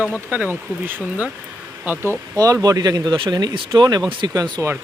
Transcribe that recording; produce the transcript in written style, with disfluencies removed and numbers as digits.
চমৎকার এবং খুবই সুন্দর। তো অল বডিটা কিন্তু দর্শক এখানে স্টোন এবং সিকোয়েন্স ওয়ার্ক।